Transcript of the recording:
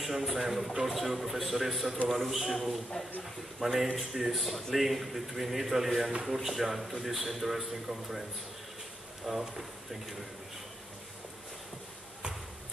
And of course to Professoressa Trovalusci, who managed this link between Italy and Portugal to this interesting conference. Thank you very much.